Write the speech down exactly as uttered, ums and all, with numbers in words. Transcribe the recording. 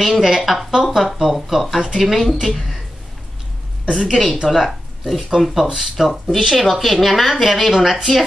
Prendere a poco a poco, altrimenti sgretola il composto. Dicevo che mia madre aveva una zia.